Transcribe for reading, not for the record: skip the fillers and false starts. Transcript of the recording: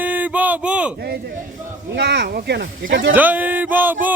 బాబు. ఇంకా ఓకేనా? ఇక్కడ జై బాబు.